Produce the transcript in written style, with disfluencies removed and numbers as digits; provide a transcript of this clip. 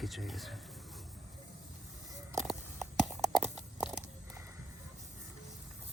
কিছু হয়ে গেছে।